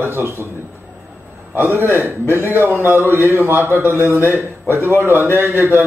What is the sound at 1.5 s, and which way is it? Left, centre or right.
A man's voice, right.